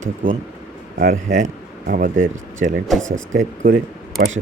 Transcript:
থাকুন। আর হ্যাঁ, আমাদের চ্যানেলটি সাবস্ক্রাইব করে পাশে।